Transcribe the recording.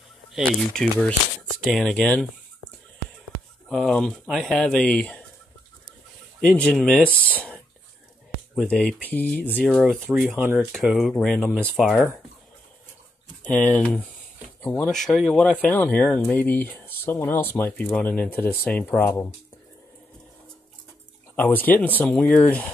Hey YouTubers, it's Dan again. I have a engine miss with a P0300 code, random misfire, and I want to show you what I found here, and maybe someone else might be running into the same problem. I was getting some weird